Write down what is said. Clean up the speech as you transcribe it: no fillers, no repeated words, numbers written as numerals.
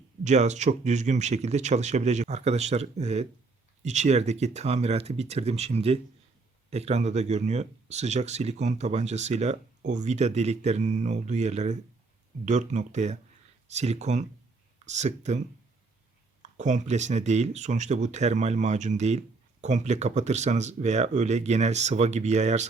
Cihaz çok düzgün bir şekilde çalışabilecek. Arkadaşlar, içerideki tamiratı bitirdim şimdi. Ekranda da görünüyor. Sıcak silikon tabancasıyla o vida deliklerinin olduğu yerlere 4 noktaya silikon sıktım. Komplesine değil. Sonuçta bu termal macun değil. Komple kapatırsanız veya öyle genel sıva gibi yayarsanız.